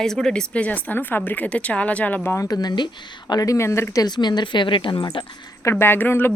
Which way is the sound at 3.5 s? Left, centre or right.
Left.